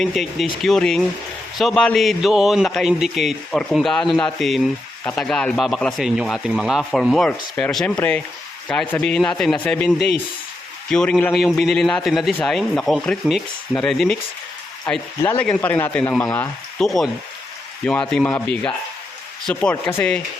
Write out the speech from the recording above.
28 days curing. So bali doon naka-indicate or kung gaano natin katagal babaklasin yung ating mga formworks. Pero syempre, kahit sabihin natin na 7 days curing lang yung binili natin na design, na concrete mix, na ready mix, ay lalagyan pa rin natin ng mga tukod yung ating mga biga. Support kasi.